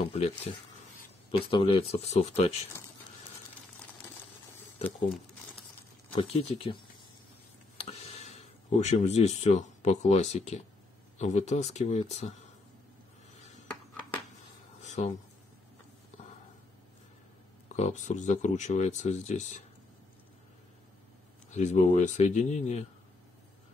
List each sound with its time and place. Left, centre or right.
0.1 s speech: left
1.5 s speech: centre
6.3 s speech: left
14.8 s a sound: left
17.6 s speech: left
21.5 s speech: left